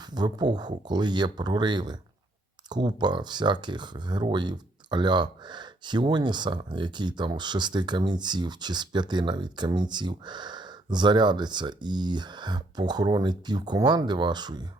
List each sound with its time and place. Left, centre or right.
0.1 s speech: centre